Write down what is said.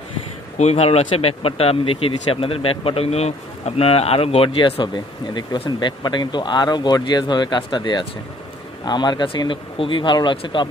খুবই ভালো লাগছে। ব্যাকপার্টটা আমি দেখিয়ে দিচ্ছি আপনাদের। ব্যাকপার্টটা কিন্তু আপনার আরও গর্জিয়াস হবে, দেখতে পাচ্ছেন ব্যাকপার্টটা কিন্তু আরও গর্জিয়াসভাবে কাজটা দেওয়া আছে। আমার কাছে কিন্তু খুবই ভালো লাগছে। তো।